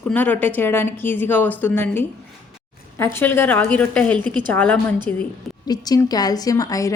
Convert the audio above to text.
రొట్టె చేయడానికి ఈజీగా వస్తుందండి. యాక్చువల్గా రాగి రొట్టె హెల్త్కి చాలా మంచిది. Rich in calcium, iron.